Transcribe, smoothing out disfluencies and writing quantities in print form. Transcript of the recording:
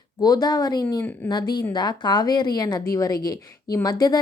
ಗೋದಾವರಿ ನದಿಯಿಂದ ಕಾವೇರಿಯ ನದಿವರೆಗೆ ಈ ಮಧ್ಯದ.